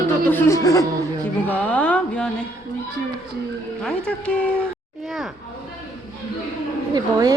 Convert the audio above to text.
기부가 미안해. 옳지, 옳지. 아이 착해. 야, 이게 뭐해?